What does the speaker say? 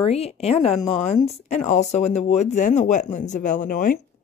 And on lawns, and also in the woods and the wetlands of Illinois.